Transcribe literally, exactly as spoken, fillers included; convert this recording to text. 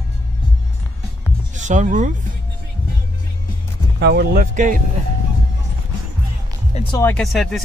Sunroof, power liftgate. And so, like I said, this